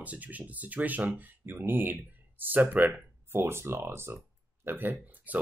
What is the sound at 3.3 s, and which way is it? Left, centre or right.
Speech, right.